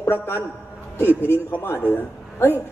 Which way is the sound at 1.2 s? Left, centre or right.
Left.